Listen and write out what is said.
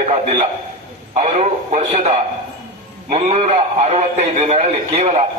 ಬೇಕಾದಿಲ್ಲ. ಅವರು ವರ್ಷದ 365 ದಿನಗಳಲ್ಲಿ ಕೇವಲ.